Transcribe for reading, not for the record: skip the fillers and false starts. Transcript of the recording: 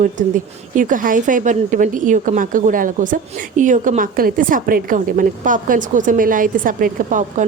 ఈ యొక్క high fibre ఉన్నటువంటి ఈ యొక్క మక్క గుడాల కోసం ఈ యొక్క మక్కలు అయితే సపరేట్గా ఉంటాయి. మనకి పాప్కార్న్స్ కోసం ఎలా అయితే సపరేట్గా పాప్కార్న్.